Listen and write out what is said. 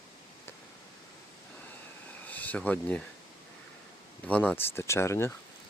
Сьогодні 12 червня.